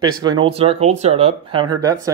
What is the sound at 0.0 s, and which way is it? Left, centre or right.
Speech, centre.